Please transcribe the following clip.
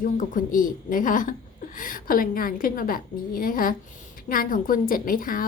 ยุ่งกับคุณอีกนะคะ พลังงานขึ้นมาแบบนี้นะคะ งานของคุณเจ็ดไม้เท้า